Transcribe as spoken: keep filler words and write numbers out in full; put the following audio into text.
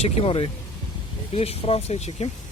Çekeyim orayı. Bir de şu Fransa'yı çekeyim.